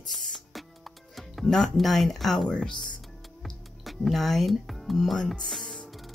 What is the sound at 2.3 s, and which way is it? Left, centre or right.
Speech, centre.